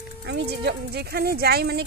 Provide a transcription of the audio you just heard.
আমি যেখানে যাই মানে।